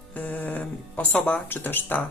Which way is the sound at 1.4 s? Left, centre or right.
Left.